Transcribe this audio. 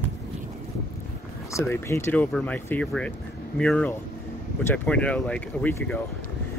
So they painted over my favorite mural, which I pointed out like a week ago.